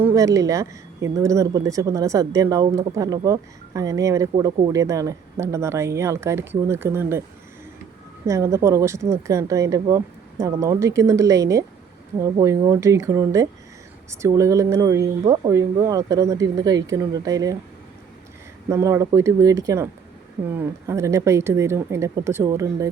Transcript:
വരലില്ല. ഇന്ന് ഇവർ നിർബന്ധിച്ചപ്പോൾ നല്ല സദ്യ ഉണ്ടാവും എന്നൊക്കെ പറഞ്ഞപ്പോൾ അങ്ങനെ അവരെ കൂടെ കൂടിയതാണ്. നല്ല നിറയെ ആൾക്കാർ ക്യൂ നിൽക്കുന്നുണ്ട്. ഞങ്ങളുടെ പുറകുവശത്ത് നിൽക്കുകയാണ് കേട്ടോ. അതിന്റെ ഇപ്പോൾ നടന്നുകൊണ്ടിരിക്കുന്നുണ്ട് ലൈന്. ഞങ്ങൾ പോയിക്കൊണ്ടിരിക്കുന്നുണ്ട്. സ്റ്റൂളുകൾ ഇങ്ങനെ ഒഴിയുമ്പോൾ ഒഴിയുമ്പോൾ ആൾക്കാർ വന്നിട്ട് ഇരുന്ന് കഴിക്കുന്നുണ്ട് കേട്ടോ. അതിൽ നമ്മളവിടെ പോയിട്ട് മേടിക്കണം. അവരെന്നെ പ്ലേറ്റ് തരും. അതിന്റെ അപ്പുറത്ത് ചോറുണ്ട്.